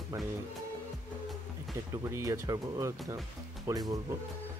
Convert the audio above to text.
মানে একটু একটু করে ইয়ে ছাড়বো, পলি বলবো।